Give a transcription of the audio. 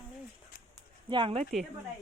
ย่างเลยติ